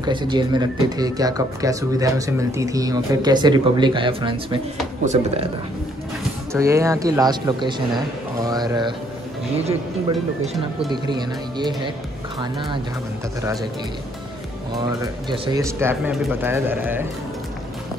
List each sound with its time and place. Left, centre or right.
0.0 s speech: centre
6.5 s speech: centre
13.4 s speech: centre
14.8 s speech: centre